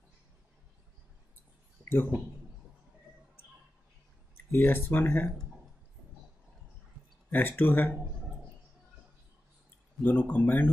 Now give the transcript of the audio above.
देखो ये S1 है, S2 है, दोनों कंबाइंड।